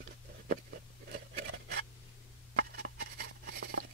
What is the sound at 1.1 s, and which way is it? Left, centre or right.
Scissors, right.